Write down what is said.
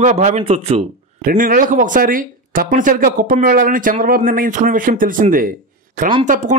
భావించవచ్చు. 2 నెలలకు ఒకసారి తప్పనిసరిగా కుప్పం వెళ్లాలని చంద్రబాబు నిర్ణయించుకున్న విషయం తెలిసిందే. క్రమం తప్పకుండా.